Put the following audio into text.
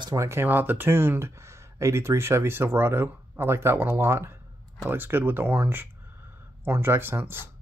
When it came out, the tuned 83 Chevy Silverado. I like that one a lot. That looks good with the orange accents.